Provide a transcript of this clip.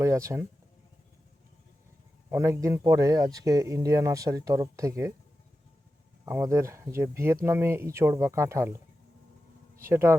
আছেন। অনেক দিন পরে আজকে ইন্ডিয়া নার্সারির তরফ থেকে আমাদের যে ভিয়েতনামি ইঁচড় বা কাঁঠাল, সেটার।